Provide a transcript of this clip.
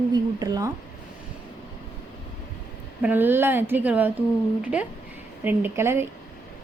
தூவி விட்டுறலாம். இப்போ நல்லா நெத்திலி கருவாடு தூவி விட்டுட்டு 2 கிளறு.